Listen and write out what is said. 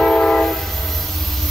(no speech)